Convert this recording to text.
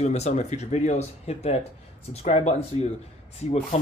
You don't miss out on my future videos. Hit that subscribe button so you see what comes.